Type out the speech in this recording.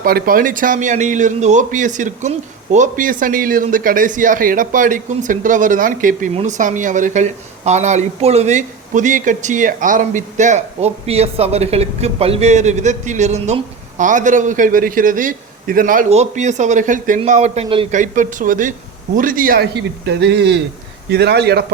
பழனிசாமி அணியிலிருந்து ஓபிஎஸ்ஸிற்கும், ஓபிஎஸ் அணியிலிருந்து கடைசியாக எடப்பாடிக்கும் சென்றவர் தான் KP Munusamy அவர்கள். ஆனால் இப்பொழுது புதிய கட்சியை ஆரம்பித்த ஓபிஎஸ் அவர்களுக்கு பல்வேறு விதத்திலிருந்தும் ஆதரவுகள் வருகிறது. இதனால் ஓபிஎஸ் அவர்கள் தென் மாவட்டங்களில் கைப்பற்றுவது உறுதியாகிவிட்டது. இதனால் எடப்பாடி.